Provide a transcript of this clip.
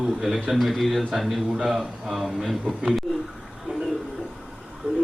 Election materials అన్నీ కూడా మేము ప్రొక్యూర్.